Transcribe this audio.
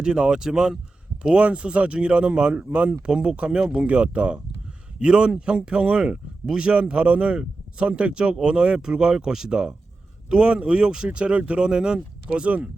나왔지만 보완 수사 중이라는 말만 번복하며 뭉개왔다. 이런 형평을 무시한 발언을 선택적 언어에 불과할 것이다. 또한 의혹 실체를 드러내는 것은